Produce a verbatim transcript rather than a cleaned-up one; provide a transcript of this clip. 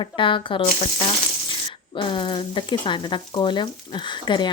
പട്ട, കറുവപ്പട്ട, എന്തൊക്കെ സാധനം, തക്കോലം, കരയാ.